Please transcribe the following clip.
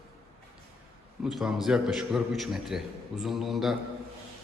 Mutfağımız yaklaşık olarak 3 metre uzunluğunda.